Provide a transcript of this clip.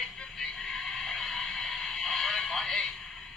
850. By 8.